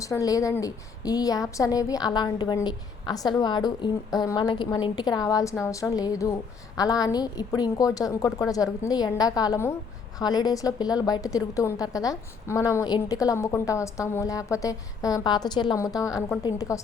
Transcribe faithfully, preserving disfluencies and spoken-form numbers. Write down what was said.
అవసరం లేదండి. ఈ యాప్స్ అనేవి అలాంటివండి. అసలు వాడు మనకి మన ఇంటికి రావాల్సిన అవసరం లేదు. అలా అని ఇప్పుడు ఇంకో ఇంకోటి కూడా జరుగుతుంది. ఎండాకాలము హాలిడేస్లో పిల్లలు బయట తిరుగుతూ ఉంటారు కదా, మనము ఎంటికలు అమ్ముకుంటూ వస్తాము, లేకపోతే పాత చీరలు అమ్ముతాం అనుకుంటూ ఇంటికి వస్తాము.